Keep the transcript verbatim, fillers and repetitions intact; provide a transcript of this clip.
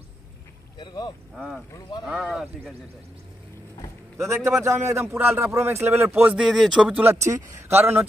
এরকম? হ্যাঁ হ্যাঁ ঠিক আছে। তো দেখতে পাচ্ছ আমি একদম পুরো আলট্রা প্রোম্যাক্স লেভেলের পোজ দিয়ে দিয়ে ছবি তুলাচ্ছি, কারণ হচ্ছে।